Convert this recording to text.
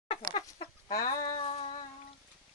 Ah.